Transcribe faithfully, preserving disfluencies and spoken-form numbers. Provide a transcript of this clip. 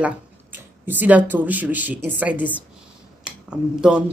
You see that orishirishi inside this. I'm done.